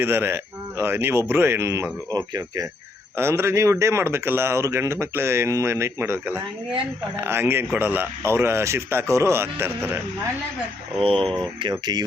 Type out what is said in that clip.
ಇದ್ದಾರೆ. ನೀವೊಬ್ರು ಹೆಣ್ಮಗು. ಓಕೆ. ಅಂದ್ರೆ ನೀವು ಡೇ ಮಾಡ್ಬೇಕಲ್ಲ, ಅವ್ರು ಗಂಡು ಮಕ್ಳು ಹೆಣ್ಣು ನೈಟ್ ಮಾಡ್ಬೇಕಲ್ಲ. ಹಂಗೇನ್ ಕೊಡಲ್ಲ. ಹಂಗೇನ್ ಕೊಡಲ್ಲ, ಅವ್ರ ಶಿಫ್ಟ್ ಹಾಕೋರು ಹಾಕ್ತಾ ಇರ್ತಾರೆ. ಮಾಡ್ಲೇಬೇಕು. ಓಕೆ.